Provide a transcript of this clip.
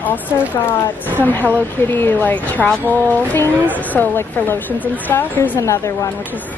Also got some Hello Kitty like travel things, so like for lotions and stuff. Here's another one, which is